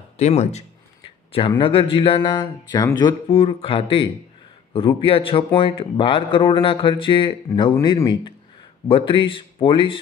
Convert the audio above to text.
તેમજ જામનગર જિલ્લાના જામજોધપુર ખાતે રૂપિયા 6.12 કરોડના ખર્ચે નવનિર્મિત 32 પોલીસ.